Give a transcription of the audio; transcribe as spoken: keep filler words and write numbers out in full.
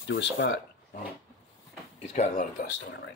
Do a spot. Well, it's got a lot of dust on it right